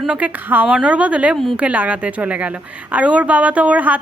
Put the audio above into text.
ওকে খাওয়ানোর বদলে মুখে লাগাতে চলে গেল। আর ওর বাবা তো ওর হাত।